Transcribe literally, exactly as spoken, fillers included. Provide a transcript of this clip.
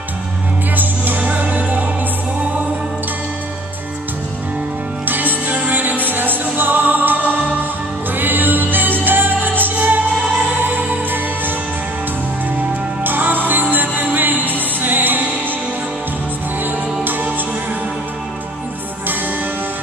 Guess you heard it all before. Mister Inaccessible, will this ever change? One thing that remains the same is you're still a picture in a frame.